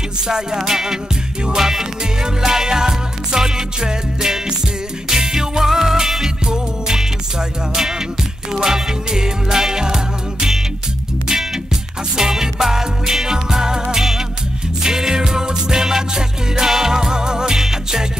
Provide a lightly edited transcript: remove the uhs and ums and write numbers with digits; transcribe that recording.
To Zion, you have the name Lion, so the dread them say, if you want to go to Zion, you have the name Lion. I saw we bad, we no man. See the roots, them I check it out, I check.